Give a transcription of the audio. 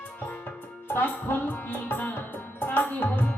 তখন কি না কাজ হলো।